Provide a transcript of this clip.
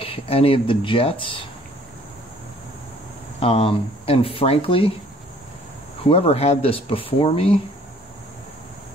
Any of the jets. And frankly, whoever had this before me